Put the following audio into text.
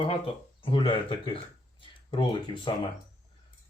Багато гуляє таких роликів саме.